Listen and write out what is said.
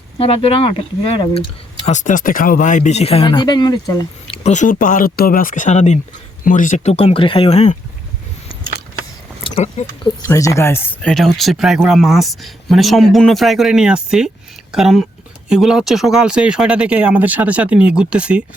এবার তোরা আমার পেট ফিরে রাখবি। আস্তে আস্তে খাও ভাই, বেশি খাও না। দিবেন মরিচ চালা। প্রচুর পাহাড় উঠতে হবে আজকে সারাদিন, মরিচ একটু কম করে খাইও। হ্যাঁ, এই যে গাইস, এটা হচ্ছে ফ্রাই করা মাছ, মানে সম্পূর্ণ ফ্রাই করে নিয়ে আসছি, কারণ এগুলো হচ্ছে সকাল সেই 6টা থেকে আমাদের সাথে সাথে নিয়ে ঘুরতেছি।